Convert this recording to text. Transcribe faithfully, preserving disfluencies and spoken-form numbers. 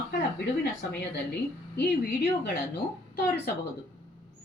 ಮಕ್ಕಳ ಬಿಡುವಿನ ಸಮಯದಲ್ಲಿ ಈ ವಿಡಿಯೋಗಳನ್ನು ತೋರಿಸಬಹುದು.